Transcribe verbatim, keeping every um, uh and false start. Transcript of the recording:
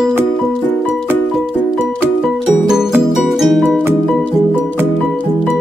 (no speech)